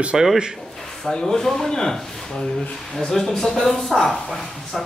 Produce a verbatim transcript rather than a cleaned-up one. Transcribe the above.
Sai hoje? Sai hoje ou amanhã? Sai hoje. Mas hoje estamos só pegando saco. Saco.